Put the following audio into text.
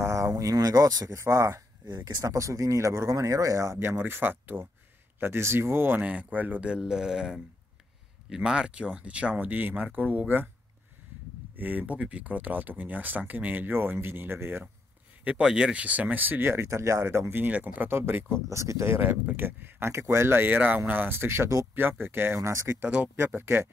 In un negozio che stampa su vinile a Borgomanero e abbiamo rifatto l'adesivone, quello del il marchio, diciamo, di Marco Ruga, e un po' più piccolo tra l'altro, quindi sta anche meglio, in vinile vero. E poi ieri ci siamo messi lì a ritagliare da un vinile comprato al Brico la scritta di Rev, perché anche quella era una striscia doppia, perché è una scritta doppia, perché.